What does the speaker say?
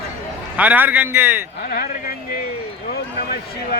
हर हर गंगे. हर हर गंगे, ओम नमः शिवाय.